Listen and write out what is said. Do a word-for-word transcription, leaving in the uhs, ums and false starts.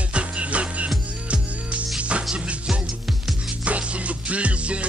Empty, empty. Just picture me rolling, flossing the Benz on.